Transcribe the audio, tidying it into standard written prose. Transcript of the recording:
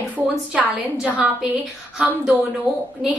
Headphones challenge, जहां पे हम दोनों ने।